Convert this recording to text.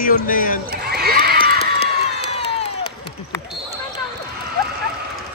Yun na yan.